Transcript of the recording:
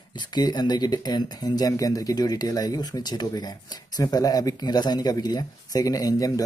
इसके अंदर की एंजाइम के अंदर की जो डिटेल आएगी उसमें 6 टॉपिक है। इसमें पहला रासायनिक अभिक्रिया, सेकंड एंजाइम।